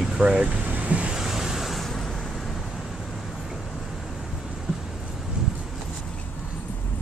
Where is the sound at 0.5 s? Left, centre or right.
Right.